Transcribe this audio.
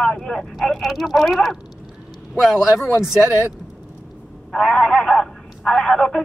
Yeah. And you believe it? Well, everyone said it. I don't think.